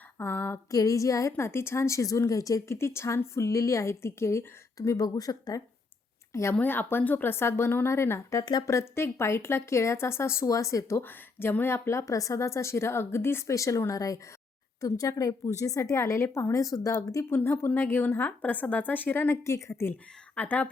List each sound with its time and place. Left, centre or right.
0.2 s speech: left
0.7 s a woman's voice: left
2.7 s speech: left
6.5 s speech: left
8.4 s speech: left
8.6 s speech: left
10.4 s a woman's voice: left
11.0 s a woman's voice: left
17.2 s speech: left
20.3 s a woman's voice: centre